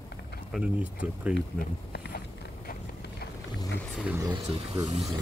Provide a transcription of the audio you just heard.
Underneath the pavement. It looks like it melted very easily.